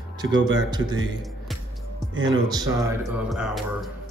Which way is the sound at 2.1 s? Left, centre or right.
Right.